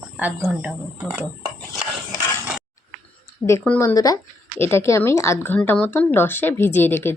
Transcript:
আধ ঘন্টা মতো। দেখুন বন্ধুরা, এটাকে আমি আধ ঘন্টা মতন রসে ভিজিয়ে রেখেছি।